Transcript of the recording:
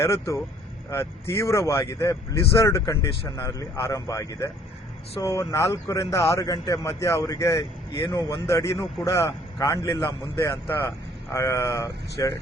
ಬೆರೆತು ತೀವ್ರವಾಗಿದೆ. ಬ್ಲಿಸರ್ಡ್ ಕಂಡೀಷನ್ ಅಲ್ಲಿ ಆರಂಭ ಆಗಿದೆ. ಸೊ 4ರಿಂದ 6 ಗಂಟೆ ಮಧ್ಯೆ ಅವರಿಗೆ ಏನು ಒಂದು ಅಡಿನೂ ಕೂಡ ಕಾಣಲಿಲ್ಲ ಮುಂದೆ ಅಂತ.